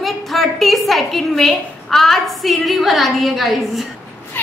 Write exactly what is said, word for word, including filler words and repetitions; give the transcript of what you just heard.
में thirty second में आज सीनरी बनानी है गाइस।